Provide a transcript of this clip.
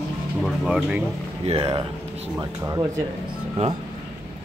Good morning. Yeah, this is my card. Huh?